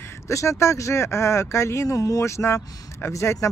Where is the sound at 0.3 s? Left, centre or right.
Left.